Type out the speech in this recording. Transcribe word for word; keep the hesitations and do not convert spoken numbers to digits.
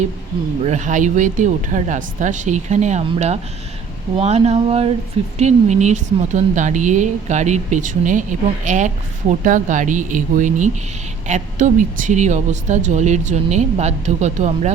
হাইওয়েতে ওঠার রাস্তা, সেইখানে আমরা one hour fifteen minutes মতন দাঁড়িয়ে গাড়ির পেছনে এবং এক ফোঁটা গাড়ি এগোয়নি। এত বিচ্ছিরি অবস্থা জলের জন্যে বাধ্যগত আমরা।